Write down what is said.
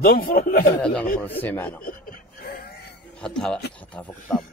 دنفر. هذا نفر السيمانة. تحطها فوق الطابله.